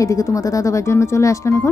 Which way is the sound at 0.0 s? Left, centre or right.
Left.